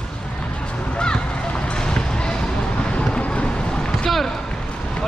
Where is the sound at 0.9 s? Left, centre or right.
Left.